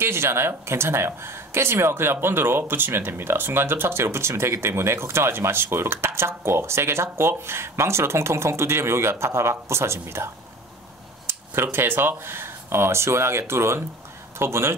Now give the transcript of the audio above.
깨지잖아요? 괜찮아요. 깨지면 그냥 본드로 붙이면 됩니다. 순간 접착제로 붙이면 되기 때문에 걱정하지 마시고 이렇게 딱 잡고 세게 잡고 망치로 통통통 두드리면 여기가 파파박 부서집니다. 그렇게 해서 시원하게 뚫은 토분을.